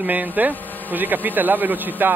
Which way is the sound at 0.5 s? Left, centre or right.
Left.